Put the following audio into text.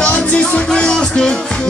Să trăiască.